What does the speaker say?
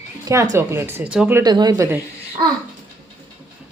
ક્યાં ચોકલેટ છે? ચોકલેટ જ હોય બધે. આ.